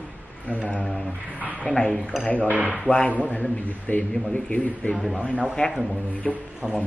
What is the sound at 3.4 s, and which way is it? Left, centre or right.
Speech, left.